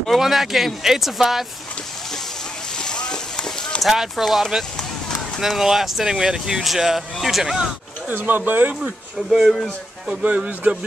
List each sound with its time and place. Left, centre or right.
0.0 s speech: centre
2.8 s run: centre
3.8 s speech: centre
8.1 s speech: right
8.8 s speech: centre